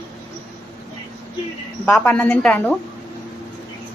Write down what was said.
బాప అన్నం తింటాడు.